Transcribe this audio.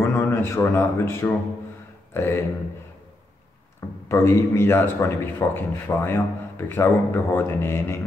On the Sean Attwood show, and believe me, that's going to be fucking fire, because I won't be holding anything.